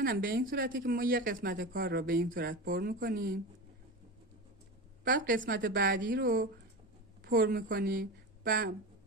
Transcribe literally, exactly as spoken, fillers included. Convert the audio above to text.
به این صورته که ما یه قسمت کار رو به این صورت پر می‌کنیم، بعد قسمت بعدی رو پر می‌کنیم و.